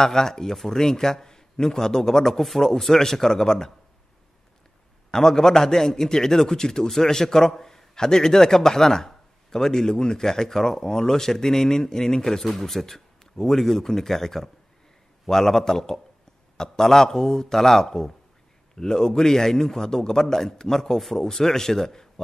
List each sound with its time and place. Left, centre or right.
0.0 s a man's voice: centre
5.1 s a man's voice: centre